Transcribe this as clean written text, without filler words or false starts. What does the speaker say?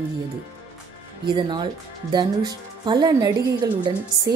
இதனால் தனுஷ் பல நடிகைகளுடன்.